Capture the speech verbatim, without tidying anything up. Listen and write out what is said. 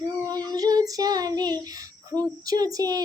ধূম্র জালে খুঁজছো যে।